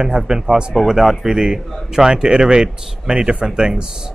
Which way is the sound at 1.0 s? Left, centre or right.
Centre.